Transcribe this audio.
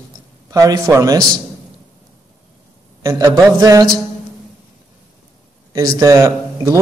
Piriformis, and above that is the